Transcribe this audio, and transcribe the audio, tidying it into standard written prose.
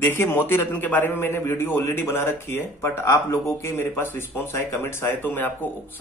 देखिए, मोती रत्न के बारे में मैंने वीडियो ऑलरेडी बना रखी है, बट आप लोगों के मेरे पास रिस्पॉन्स आए, कमेंट्स आए, तो मैं आपको